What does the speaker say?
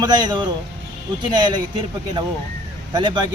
ಸಮುದಾಯದವರು ಉಚ್ಚ ನ್ಯಾಯಾಲಯದ ತೀರ್ಪಕ್ಕೆ ನಾವು ತಲೆಬಾಗಿ.